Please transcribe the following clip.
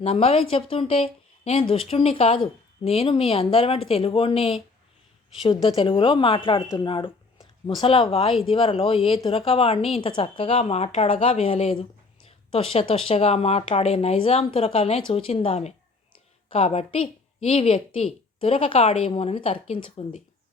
నమ్మవే చెప్తుంటే నేను దుష్టుణ్ణి కాదు, నేను మీ అందరి వంటి తెలుగోణ్ణే. శుద్ధ తెలుగులో మాట్లాడుతున్నాడు. ముసలవ్వ ఇదివరలో ఏ తురకవాణ్ణి ఇంత చక్కగా మాట్లాడగా వినలేదు. తొష తొషగా మాట్లాడే నైజాం తురకలనే చూచిందామె. కాబట్టి ఈ వ్యక్తి తురక కాడేమోనని తర్కించుకుంది.